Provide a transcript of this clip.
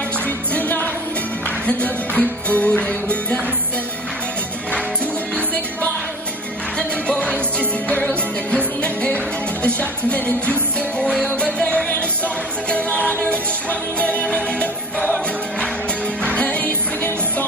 Street tonight, and the people, they were dancing to the music vibe, and the boys chasing girls, they're closing their hair. They shot to men and juice way over there, and the songs like a lot of rich one better than before. And he's singing.